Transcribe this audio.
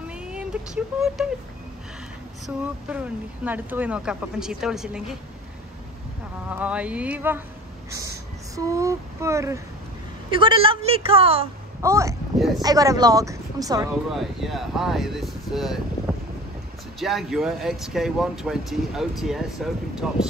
എന്ത് cute, super വണ്ടി. ഒന്ന് അടുത്ത് പോയി നോക്കാം, അപ്പം ചീത്ത വിളിച്ചില്ലെങ്കിൽ. ആയിവാ, super. You got a lovely car. Oh, Yes. I got a vlog. I'm sorry. All right, yeah. Hi, this is it's a Jaguar XK120 OTS open top.